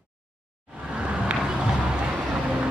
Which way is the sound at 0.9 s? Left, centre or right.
Centre.